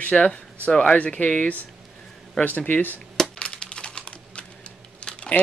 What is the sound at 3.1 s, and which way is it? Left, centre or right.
Computer keyboard, centre.